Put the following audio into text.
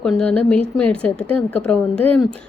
கொஞ்சோண்டு milk mat சேர்த்துட்டு அதுக்கப்புறம் வந்து.